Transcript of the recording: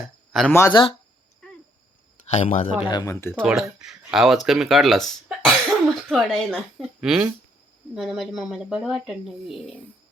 आणि माझा हाय, माझा बी हाय म्हणते. थोडा आवाज कमी काढलास. मग थोडा आहे ना. हम्म. मला माझ्या मामाला बरं वाटत नाहीये.